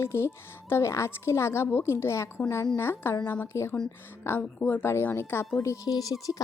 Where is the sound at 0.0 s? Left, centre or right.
Left.